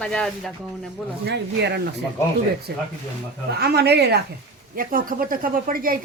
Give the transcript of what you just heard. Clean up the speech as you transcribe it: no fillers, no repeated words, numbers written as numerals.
જવા દીધા ઘઉં ને, બોલો. નહીં, બિયારણનો છે, તુવેર છે. આમાં નહીં રાખે, એક ખબર તો ખબર પડી જાય.